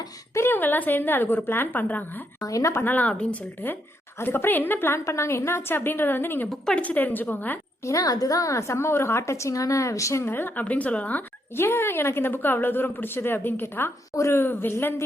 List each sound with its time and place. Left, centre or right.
0.3 s a woman's voice: left
2.4 s a woman's voice: left
2.7 s a woman's voice: left
4.9 s a woman's voice: left
6.7 s a woman's voice: left
7.8 s a woman's voice: left
10.2 s speech: left
11.5 s a woman's voice: left
14.2 s speech: left
14.4 s a woman's voice: left